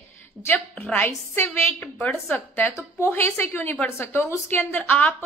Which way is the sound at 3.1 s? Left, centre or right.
Left.